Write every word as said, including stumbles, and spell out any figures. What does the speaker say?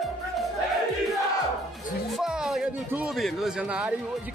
Fala, galera do YouTube, Luciano na área e hoje,